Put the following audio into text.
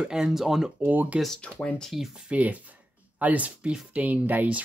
Ends on August 25th. That is 15 days.